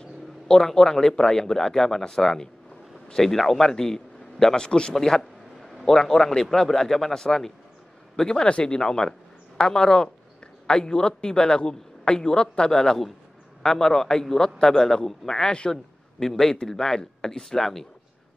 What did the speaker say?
Orang-orang lepra yang beragama Nasrani. Sayyidina Umar di Damaskus melihat orang-orang lepra beragama Nasrani. Bagaimana Sayyidina Umar? Amara ayyurattaba lahum, ayyurattaba lahum, amara ayyurattaba lahum ma'ashun min baitil mal al-islami.